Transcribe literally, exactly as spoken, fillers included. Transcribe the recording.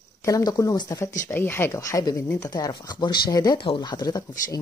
الكلام ده كله ما استفدتش باي حاجة وحابب ان انت تعرف اخبار الشهادات، هقول لحضرتك مفيش اي.